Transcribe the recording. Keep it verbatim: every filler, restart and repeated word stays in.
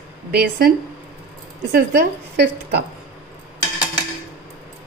Besan. This is the fifth cup.